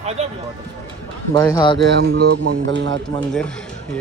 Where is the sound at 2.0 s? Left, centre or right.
Right.